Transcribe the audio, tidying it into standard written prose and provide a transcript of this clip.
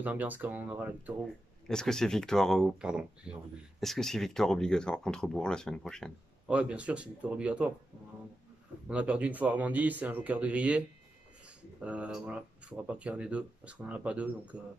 D'ambiance quand on aura la victoire au bout. Est-ce que c'est victoire, pardon. Est-ce que c'est victoire obligatoire contre Bourg la semaine prochaine? Ouais, bien sûr, c'est une victoire obligatoire. On a perdu une fois à Armandie, c'est un joker de grillé. Voilà, il ne faudra pas qu'il y en ait deux, parce qu'on n'en a pas deux. Donc.